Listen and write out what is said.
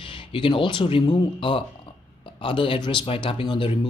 You can also remove other address by tapping on the remove.